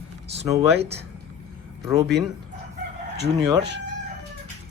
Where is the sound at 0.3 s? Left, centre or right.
Centre.